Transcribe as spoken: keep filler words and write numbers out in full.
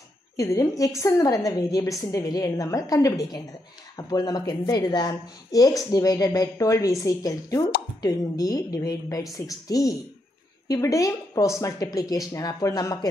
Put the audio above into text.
ഇതിലും എക്സ് എന്ന് പറയുന്ന വേരിയബിൾസിൻ്റെ വിലയാണ് നമ്മൾ കണ്ടുപിടിക്കേണ്ടത്. അപ്പോൾ നമുക്ക് എന്തെഴുതാം? X divided by twelve is equal to twenty divide by sixty. ഇവിടെയും ക്രോസ് മൾട്ടിപ്ലിക്കേഷനാണ്. അപ്പോൾ നമുക്ക്.